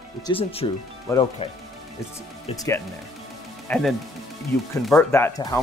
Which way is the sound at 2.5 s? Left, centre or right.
Centre.